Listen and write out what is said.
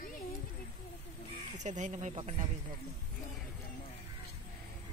किसे धई न मैं पकड़ना भी।